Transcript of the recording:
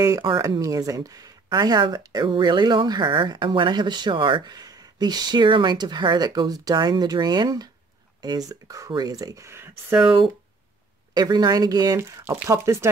They are amazing. I have really long hair, and when I have a shower, the sheer amount of hair that goes down the drain is crazy. So every now and again, I'll pop this down.